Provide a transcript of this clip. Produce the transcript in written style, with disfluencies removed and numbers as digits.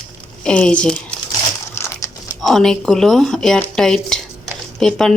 এই যে অনেকগুলো এয়ারটাইট পেপার।